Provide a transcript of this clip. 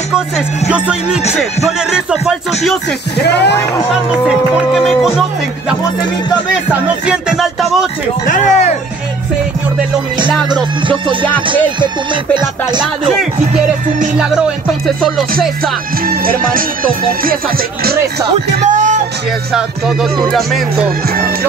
Cosas. Yo soy Nietzsche, no le rezo a falsos dioses. Están preguntándose por qué me conocen. La voz en mi cabeza no sienten altavoces. Soy el señor de los milagros. Yo soy aquel que tu mente la taladro. Si quieres un milagro, entonces solo cesa. Hermanito, confiésate y reza. ¡Última! Confiesa todo tu lamento.